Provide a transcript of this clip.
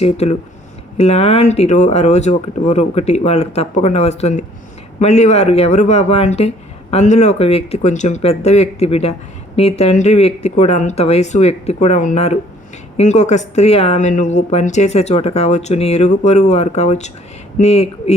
చేతులు. ఇలాంటి ఆ రోజు ఒకటి వాళ్ళకి తప్పకుండా వస్తుంది. మళ్ళీ వారు ఎవరు బాబా అంటే అందులో ఒక వ్యక్తి కొంచెం పెద్ద వ్యక్తి బిడ్డ, నీ తండ్రి వ్యక్తి కూడా అంత వయసు వ్యక్తి కూడా ఉన్నారు. ఇంకొక స్త్రీ, ఆమె నువ్వు పనిచేసే చోట కావచ్చు, నీ ఇరుగు పొరుగు వారు కావచ్చు, నీ.